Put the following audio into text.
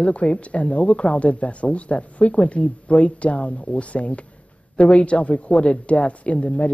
Ill-equipped and overcrowded vessels that frequently break down or sink. The rate of recorded deaths in the